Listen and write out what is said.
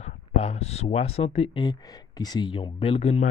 pa 61 ki se yon bèl grenn.